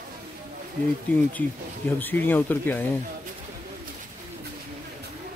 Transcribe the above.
ये इतनी ऊंची, ये हम सीढ़ियाँ उतर के आए हैं।